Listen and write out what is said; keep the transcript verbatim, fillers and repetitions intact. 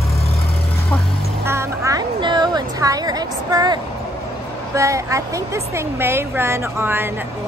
What? Um, I'm no tire expert, but I think this thing may run on